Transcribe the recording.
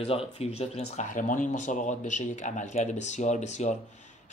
فیروزه تونست قهرمان این مسابقات بشه. یک عملکرد بسیار بسیار.